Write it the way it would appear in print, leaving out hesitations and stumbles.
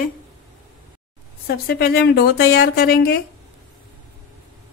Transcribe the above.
सबसे पहले हम डो तैयार करेंगे।